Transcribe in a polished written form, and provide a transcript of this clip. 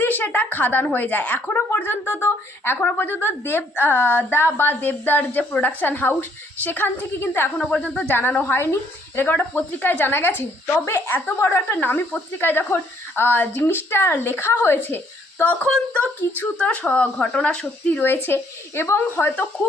সেটা খাদান হয়ে যায়। এখনও পর্যন্ত দেব দা বা দেবদার যে প্রোডাকশান হাউস, সেখান থেকে কিন্তু এখনও পর্যন্ত জানানো হয়নি, এরকম একটা পত্রিকায় জানা গেছে। তবে এত বড় একটা নামি পত্রিকায় যখন জিনিসটা লেখা হয়েছে, তখন তো কিছু তো ঘটনা সত্যি রয়েছে এবং হয়তো খুব।